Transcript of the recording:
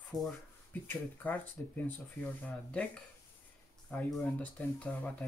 Four pictured cards, depends of your deck. You understand what I